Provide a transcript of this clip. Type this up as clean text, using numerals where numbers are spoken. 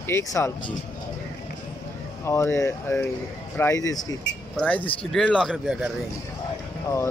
एक साल? जी। और प्राइस इसकी? प्राइस इसकी 1.5 लाख रुपया कर रहे हैं। और।